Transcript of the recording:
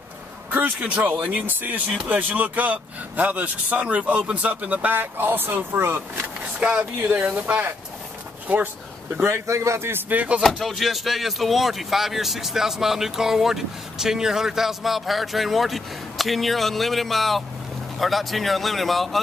Cruise control, and you can see as you look up how the sunroof opens up in the back also for a sky view there in the back. Of course, the great thing about these vehicles I told you yesterday is the warranty. 5-year, 6,000 mile new car warranty, 10-year, 100,000 mile powertrain warranty, 10-year unlimited mile, or not 10-year unlimited mile,